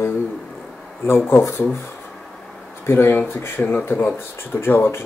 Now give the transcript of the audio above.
naukowców spierających się na temat, czy to działa, czy